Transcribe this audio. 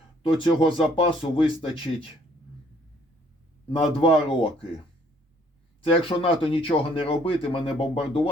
То цього запасу вистачить на 2 роки. Це якщо НАТО нічого не робитиме, не бомбардуватиме.